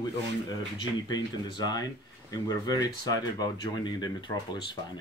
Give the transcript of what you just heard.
We own Vigini Paint and Design, and we're very excited about joining the Metropolis family.